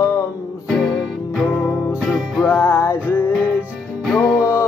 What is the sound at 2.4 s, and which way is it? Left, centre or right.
Music, left.